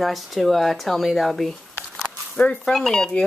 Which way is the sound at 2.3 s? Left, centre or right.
Left.